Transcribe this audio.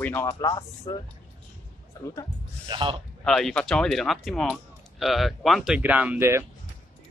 Nova Plus. Saluta. Ciao. Allora, vi facciamo vedere un attimo quanto è grande.